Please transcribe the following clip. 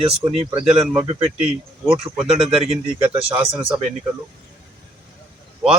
చేసుకుని ప్రజలను మభ్యపెట్టి ఓట్లు పొందడం జరిగింది గత శాసనసభ ఎన్నికల్లో.